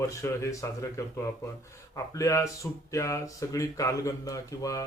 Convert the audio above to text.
वर्ष हे साजरं करतो आपण. आपल्या सुट्ट्या, सगळी कालगणना किंवा.